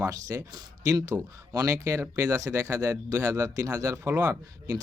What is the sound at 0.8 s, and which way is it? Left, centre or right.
Speech, right.